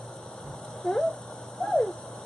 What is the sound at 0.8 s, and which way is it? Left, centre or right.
Speech, centre.